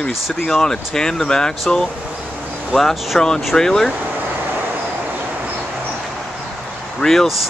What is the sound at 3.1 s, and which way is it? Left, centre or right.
Speech, centre.